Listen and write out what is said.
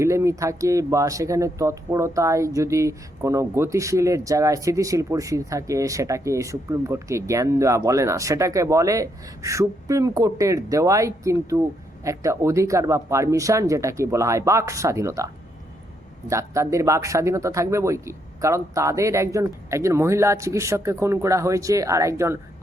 ঢিলেমি থাকে বা সেখানে তৎপরতায় যদি কোনো গতিশীলের জায়গায় স্থিতিশীল পরিস্থিতি থাকে, সেটাকে সুপ্রিম কোর্টকে জ্ঞান দেওয়া বলে না, সেটাকে বলে সুপ্রিম কোর্টের দেওয়াই কিন্তু একটা অধিকার বা পারমিশন, যেটাকে বলা হয় বাক স্বাধীনতা। ডাক্তারদের বাক স্বাধীনতা থাকবে বই কি, কারণ তাদের একজন মহিলা চিকিৎসককে খুন করা হয়েছে আর একজন